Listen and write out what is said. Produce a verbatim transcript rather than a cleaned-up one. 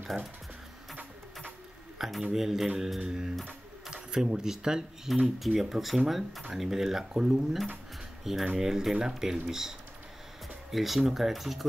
A nivel del fémur distal y tibia proximal, a nivel de la columna y a nivel de la pelvis. El signo característico.